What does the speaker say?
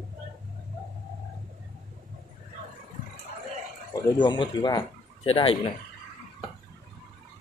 โดยรวมก็ถือว่าใช้ได้อยู่นะ